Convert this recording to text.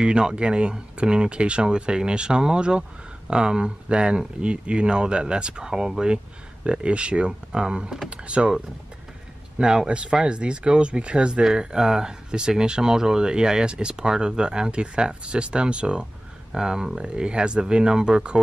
You're not getting communication with the ignition module, then you know that that's probably the issue. So now, as far as these goes, because they're this ignition module, the EIS, is part of the anti-theft system, so it has the VIN number code.